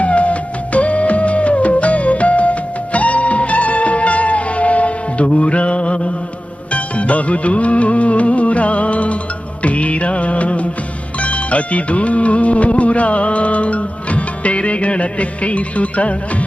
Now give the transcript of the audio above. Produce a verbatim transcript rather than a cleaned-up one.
ದೂರ ಬಹುದೂರ, ತೀರಾ ಅತಿ ದೂರ, ತೆರೆಗಳ ತೆಕ್ಕೈಸುತ್ತ.